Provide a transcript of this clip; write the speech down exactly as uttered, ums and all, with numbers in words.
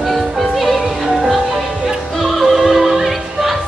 Is busy and funny and bright.